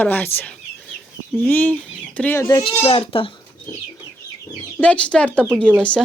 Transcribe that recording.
Раця. Дві, три, а де четверта? Де четверта поділася?